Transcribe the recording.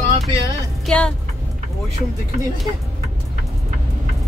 कहाँ पे है? क्या? वॉशरूम दिख नहीं रही।